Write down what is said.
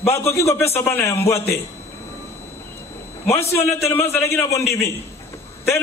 Bakoki kopesa bana ya mbwa te. Mwasi wana telema azalaki na bondimi.